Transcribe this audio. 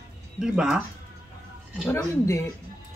Di ba? Parang hindi.